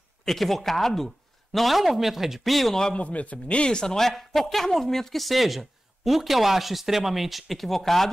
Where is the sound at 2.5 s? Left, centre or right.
Centre.